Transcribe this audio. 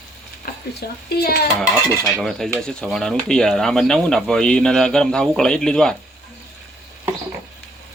આપણું શાક તૈયાર. હા, આપણું શાક હવે થઈ જાય છે છવાણાનું તૈયાર. આમાં નવું ના એને ગરમ થાવ ઉકળે એટલી જ વાર.